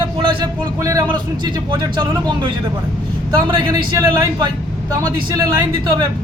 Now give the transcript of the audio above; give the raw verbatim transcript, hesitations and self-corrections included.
Pole আছে, pole কোলের আমরা শুনছি যে প্রজেক্ট চালু হলে বন্ধ হয়ে যেতে পারে। তা আমরা এখানে ইসিএলের লাইন পাই, তো আমাদের ইসিএলের লাইন দিতে হবে।